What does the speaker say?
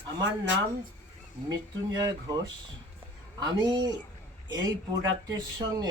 আমার নাম মৃত্যুঞ্জয় ঘোষ। আমি এই প্রোডাক্টের সঙ্গে।